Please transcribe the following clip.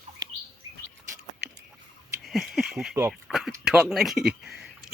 খুব টক। টক নাকি?